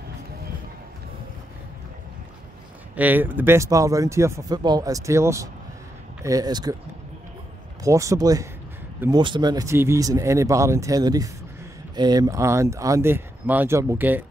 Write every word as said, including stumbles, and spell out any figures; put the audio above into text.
Uh, the best bar round here for football is Taylor's. Uh, it's got possibly the most amount of T Vs in any bar in Tenerife, um, and Andy, manager, will get